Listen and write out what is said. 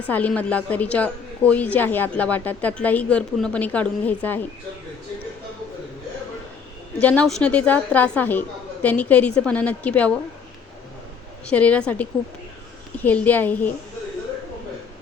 सालीमधला कैरीच्या कोळी जे आहे आतला वाटा, त्यातलाही गर पूर्णपणे काढून घ्यायचा आहे. ज्यांना उष्णतेचा त्रास आहे त्यांनी कैरीचं पन्हं नक्की प्यावं, शरीरासाठी खूप हेल्दी आहे हे.